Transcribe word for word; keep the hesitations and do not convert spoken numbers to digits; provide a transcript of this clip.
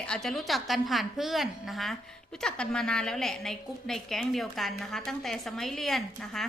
อาจจะรู้จักกันผ่านเพื่อนนะคะ รู้จักกันมานานแล้วแหละในกลุ่มในแก๊งเดียวกันนะคะ ตั้งแต่สมัยเรียนนะคะ